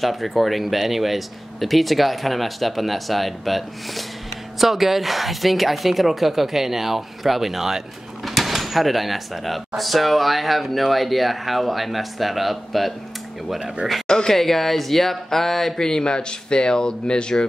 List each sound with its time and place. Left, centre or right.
0.0 s a woman's voice: centre
14.0 s a sound: centre
14.3 s speech: centre